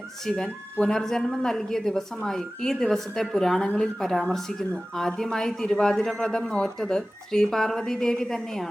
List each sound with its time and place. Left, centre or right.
0.3 s a woman's voice: centre